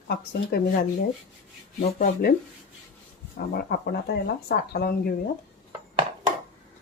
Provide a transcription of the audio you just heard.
आकसून कमी झालेले आहेत. No problem. आपण आता याला साठा लावून घेऊयात.